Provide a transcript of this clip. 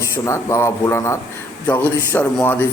Biswanath, Baba Bholanath, Jagadishwar Mahadev.